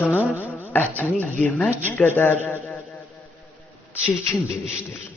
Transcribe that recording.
Ətini yemək qədər çirkin bir işdir.